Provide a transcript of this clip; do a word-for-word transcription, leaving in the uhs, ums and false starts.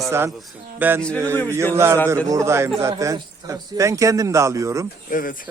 İnsan. Ben e, yıllardır buradayım zaten. Ben kendim de alıyorum. Evet.